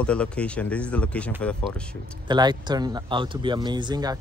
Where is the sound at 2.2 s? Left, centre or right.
Centre.